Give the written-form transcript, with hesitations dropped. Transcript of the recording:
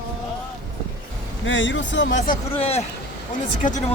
네, 이로써 마사크루의 오늘 스케줄이.